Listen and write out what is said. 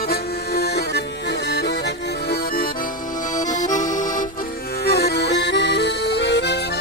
(no speech)